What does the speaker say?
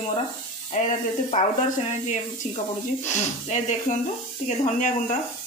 ମୋର ଏଇଟା ଯେହେତୁ ପାଉଡ଼ର, ସେମାନେ ଟିକେ ଛିଙ୍କ ପଡ଼ୁଛି। ଏ ଦେଖନ୍ତୁ, ଟିକେ ଧନିଆ ଗୁଣ୍ଡ।